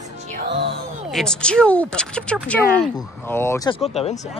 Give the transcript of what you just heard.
It's Jew. Yeah. Oh, it tastes good though, isn't it?